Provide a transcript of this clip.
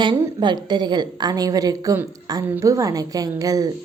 என் பக்தர்கள் அனைவருக்கும் அன்பு வணக்கங்கள்.